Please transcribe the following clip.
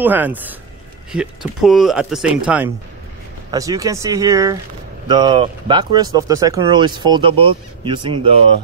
Two hands to pull at the same time. As you can see here, the backrest of the second row is foldable using the